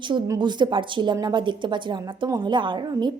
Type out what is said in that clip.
বুঝতে পারছিলাম না বা দেখতে পাচ্ছিলাম না। আমার তো মনে হলো আর আমি।